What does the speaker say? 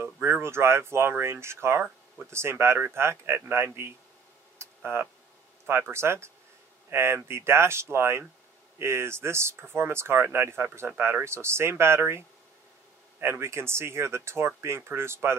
Rear-wheel drive long-range car with the same battery pack at 95%, and the dashed line is this performance car at 95% battery, so same battery, and we can see here the torque being produced by